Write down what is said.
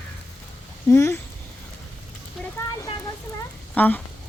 ആ.